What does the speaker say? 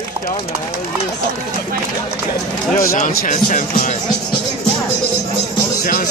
Xiang Chen Senpai. Xiang.